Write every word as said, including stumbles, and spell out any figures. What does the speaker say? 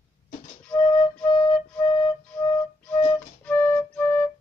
(no speech)